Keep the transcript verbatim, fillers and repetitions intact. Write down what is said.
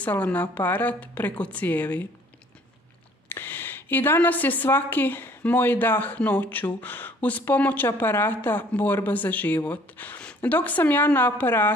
Na aparat preko cijevi. I danas je svaki moj dah noću uz pomoć aparata borba za život. Dok sam ja na aparatu,